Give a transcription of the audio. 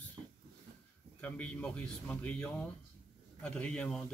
Camille Maurice Mandrillon, Adrien.